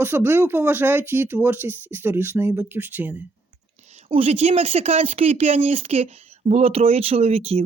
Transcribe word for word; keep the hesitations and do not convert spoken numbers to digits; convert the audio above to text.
Особливо поважають її творчість історичної батьківщини. У житті мексиканської піаністки було троє чоловіків.